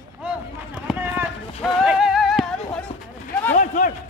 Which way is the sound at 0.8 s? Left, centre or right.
Centre.